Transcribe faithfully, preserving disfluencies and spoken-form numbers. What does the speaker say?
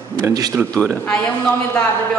Grande estrutura. Aí é o nome da biblioteca.